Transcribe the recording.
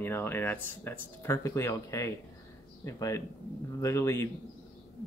And that's perfectly okay. But literally,